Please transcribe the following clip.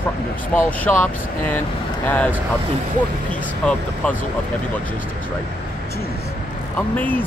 small shops and as an important piece of the puzzle of heavy logistics, right? Jeez, amazing.